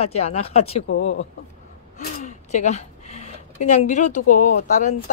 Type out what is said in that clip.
하지 않아 가지고 제가 그냥 밀어두고 다른.